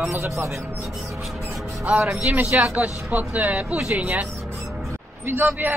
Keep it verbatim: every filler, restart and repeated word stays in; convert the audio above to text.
Może powiem. Dobra, widzimy się jakoś pod, e, później, nie? Widzowie,